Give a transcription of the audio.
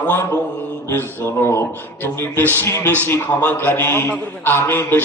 তুমি বেশি বেশি ক্ষমাকারী, আমি বেশি।